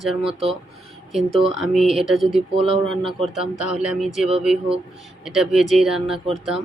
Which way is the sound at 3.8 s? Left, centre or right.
Centre.